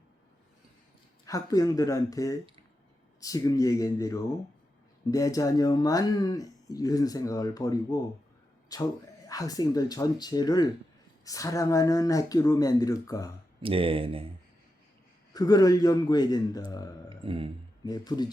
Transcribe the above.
학부형들한테 지금 얘기한 대로 내 자녀만 이런 생각을 버리고 학생들 전체를 사랑하는 학교로 만들까? 네, 네. 그거를 연구해야 된다. 네, 부르.